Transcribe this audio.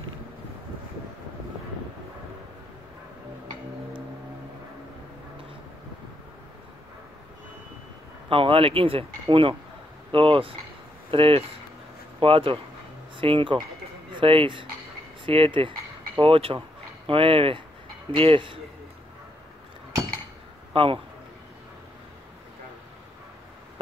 Vamos, dale, 15. 1, 2, 3, 4, 5, 6, 7, 8, 9, 10. Vamos.